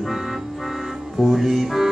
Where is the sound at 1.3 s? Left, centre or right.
Centre.